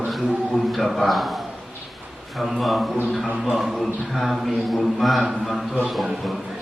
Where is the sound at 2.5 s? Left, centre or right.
Centre.